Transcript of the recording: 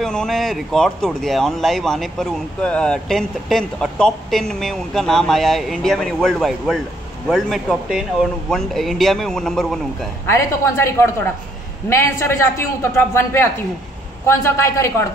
उन्होंने रिकॉर्ड तोड़ दिया है। ऑन लाइव आने पर उनका 10th और टॉप 10 में उनका नाम आया है। इंडिया में नहीं, world wide, world में टॉप 10 और वन इंडिया में वो नंबर 1 उनका है। अरे तो कौन सा रिकॉर्ड तोड़ा? मैं इंस्टा पे जाती हूँ तो टॉप 1 पे आती हूँ, कौन सा काय का रिकॉर्ड?